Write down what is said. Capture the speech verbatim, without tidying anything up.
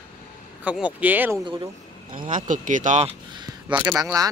Không có một vé luôn cô chú. Bản lá cực kỳ to. Và cái bản lá.